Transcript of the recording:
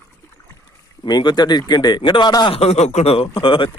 മീൻ കൊത്തിയോട്ട് ഇരിക്കണ്ടേ, ഇങ്ങോട്ട് വാടാ നോക്കണോ.